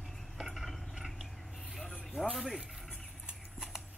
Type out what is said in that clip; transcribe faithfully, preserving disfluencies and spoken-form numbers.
Jo, dobrý.